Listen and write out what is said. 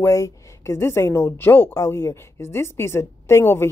Way, because this ain't no joke out here. Cause this piece of thing over